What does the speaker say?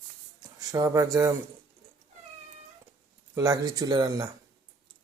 সব এক জায়গায় লাকড়ির চুলে রান্না।